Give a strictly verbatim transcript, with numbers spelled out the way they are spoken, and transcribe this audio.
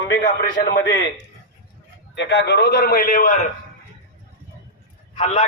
Combing operation मध्ये एका गरोदर महिलेवर हल्ला.